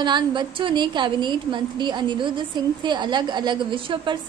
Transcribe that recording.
दौरान बच्चों ने कैबिनेट मंत्री अनिरुद्ध सिंह से अलग अलग विषयों पर।